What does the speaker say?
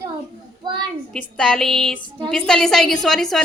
54. 45 આવી ગયું, sorry sorry.